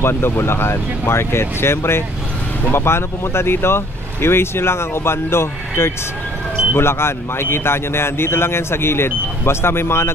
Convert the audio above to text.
Obando, Bulacan Market. Siyempre, kung paano pumunta dito, i-waze nyo lang ang Obando Church, Bulacan. Makikita nyo na yan. Dito lang yan sa gilid. Basta may mga